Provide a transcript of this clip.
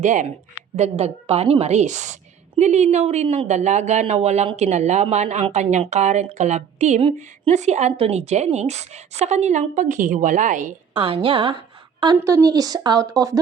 Them, dagdag pa ni Maris. Nilinaw rin ng dalaga na walang kinalaman ang kanyang current collab team na si Anthony Jennings sa kanilang paghihiwalay. Anya, "Anthony is out of the